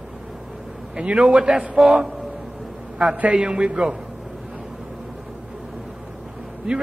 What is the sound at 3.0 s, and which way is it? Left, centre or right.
Speech, centre.